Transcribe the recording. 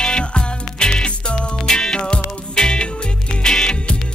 And brimstone, no, for the wicked.